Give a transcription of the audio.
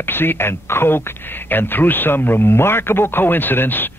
Pepsi and Coke, and through some remarkable coincidence,